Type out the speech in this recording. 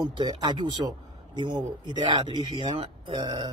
Conte ha chiuso di nuovo i teatri, i cinema.